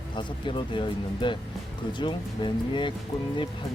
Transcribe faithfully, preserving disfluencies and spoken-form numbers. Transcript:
다섯 개로 되어 있는데 그중 맨 위에 꽃잎 한